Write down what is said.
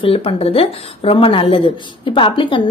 Fill பண்றது ரொம்ப நல்லது. இப்போ அப்ளிகன்ட்.